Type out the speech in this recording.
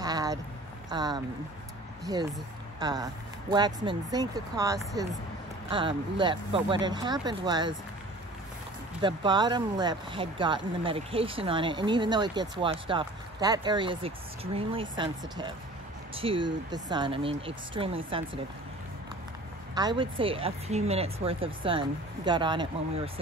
Had his Waxman zinc across his lip, but what had happened was the bottom lip had gotten the medication on it, and even though it gets washed off, that area is extremely sensitive to the sun. I mean, extremely sensitive. I would say a few minutes worth of sun got on it when we were sitting.